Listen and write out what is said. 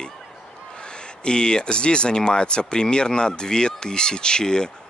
И здесь занимается примерно 2000.